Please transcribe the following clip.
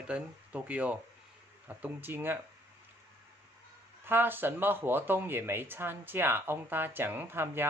Đến Tokyo, Tung Chinh á. 他什么活动也没参加, ông ta chẳng tham gia.